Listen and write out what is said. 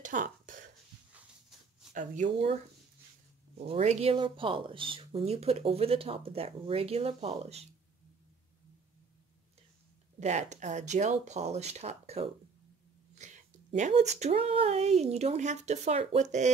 Top of your regular polish, when you put over the top of that regular polish, that gel polish top coat, now it's dry and you don't have to fart with it.